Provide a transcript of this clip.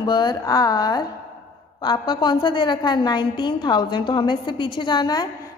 Number are आपका कौन सा दे रखा है 19,000, तो हमें इससे पीछे जाना है।